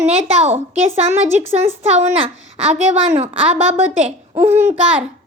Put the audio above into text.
નેતાઓ કે સામાજિક સંસ્થાઓના આગેવાનો આ બાબતે હુંકાર.